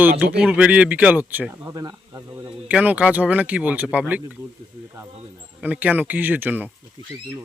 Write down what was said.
দুপুর বেরিয়ে বিকাল হচ্ছে। কাজ হবে না, কাজ হবে না বলছে। কেন কাজ হবে না, কি বলছে পাবলিক? বলতেছে যে কাজ হবে না। মানে কেন, কিসের জন্য? কিসের জন্য?